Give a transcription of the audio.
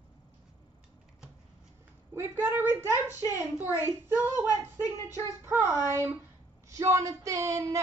We've got a redemption for a Silhouette Signatures Prime, Jonathan